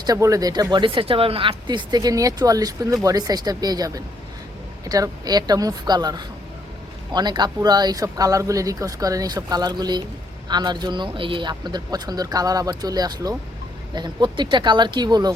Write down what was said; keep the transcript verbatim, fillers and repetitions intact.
বলে দিই, এটা বডি সাইজটা পাবেন আটত্রিশ থেকে নিয়ে চুয়াল্লিশ পর্যন্ত বডি সাইজটা পেয়ে যাবেন। এটার একটা মুভ কালার, অনেক আপুরা এইসব কালারগুলি রিকোয়েস্ট করেন এইসব কালারগুলি আনার জন্য। এই যে আপনাদের পছন্দের কালার আবার চলে আসলো। দেখেন প্রত্যেকটা কালার কি বলবো।